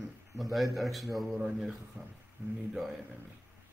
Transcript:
Want hy het actually al oranje gegaan, nie daai ene nie.